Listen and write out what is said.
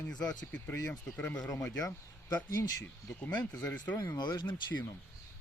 Організацій, підприємств, окремих громадян та інші документи, зареєстровані належним чином.